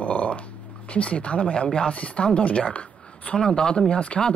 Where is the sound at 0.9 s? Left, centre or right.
Left.